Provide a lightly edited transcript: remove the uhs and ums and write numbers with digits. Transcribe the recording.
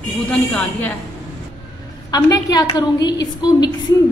गूदा निकाल लिया है। अब मैं क्या करूंगी, इसको मिक्सिंग।